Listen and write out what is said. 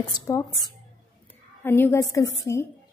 Xbox, and you guys can see.